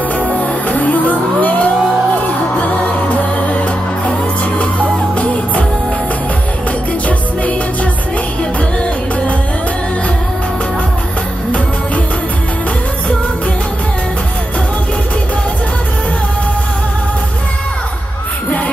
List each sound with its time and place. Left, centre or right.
0.1 s music: left